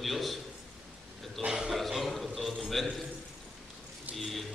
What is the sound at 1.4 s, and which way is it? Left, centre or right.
Speech, centre.